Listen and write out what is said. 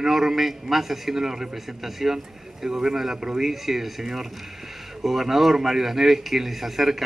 Enorme, más haciéndolo en representación del gobierno de la provincia y del señor gobernador Mario Das Neves, quien les acerca.